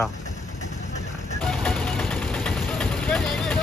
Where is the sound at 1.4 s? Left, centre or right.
Centre.